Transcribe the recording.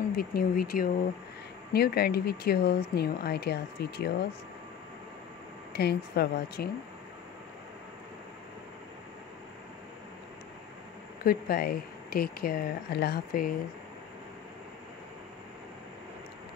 With new video, new trendy videos, new ideas videos. Thanks for watching. Goodbye. Take care. Allah Hafiz.